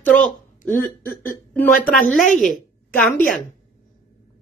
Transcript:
Nuestras leyes cambian.